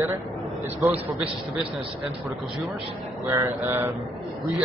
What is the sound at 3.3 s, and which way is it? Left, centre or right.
Speech, centre.